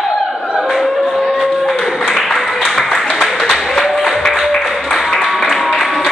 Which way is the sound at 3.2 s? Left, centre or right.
Centre.